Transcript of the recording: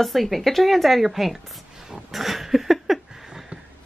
Sleeping. Get your hands out of your pants.